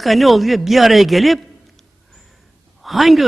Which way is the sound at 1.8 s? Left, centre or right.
Centre.